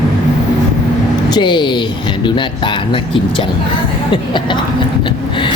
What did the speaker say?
เจ ดูหน้าตาน่ากินจัง